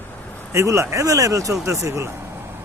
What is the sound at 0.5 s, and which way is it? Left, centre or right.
Speech, right.